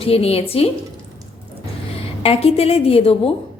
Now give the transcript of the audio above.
উঠিয়ে নিয়েছি। একই তেলে দিয়ে দেবো।